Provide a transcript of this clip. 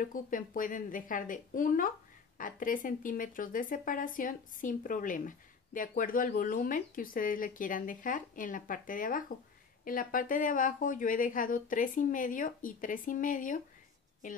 Preocupen, pueden dejar de 1 a 3 centímetros de separación sin problema, de acuerdo al volumen que ustedes le quieran dejar en la parte de abajo. En la parte de abajo yo he dejado 3,5 y 3,5. En